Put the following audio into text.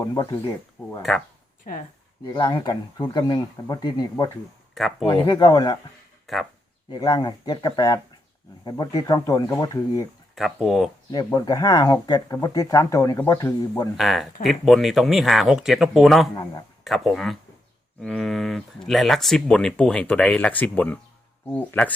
นบ่ถือเลขผู้ว่า ครับ ค่ะ เลขล่างคือกัน0กับ1แต่บ่ติดนี่ก็บ่ถือ ครับปู วันนี้คือเก่าหั่นล่ะ ครับ เลขล่างอะ7กับ8แต่บ่ติดสองตัวนี่ก็บ่ถืออีก ครับปู เลขบนก็5 6 7ก็บ่ติดสามตัวนี่ก็บ่ถืออีกบน ติดบนนี่ต้องมี5 6 7เนาะปูเนาะ นั่นแหละ ครับผมและหลักสิบบนนี่ปูให้ตัวใดหลักสิบบน ผู้ หลัก